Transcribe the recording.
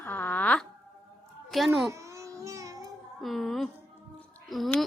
আহ, কেন?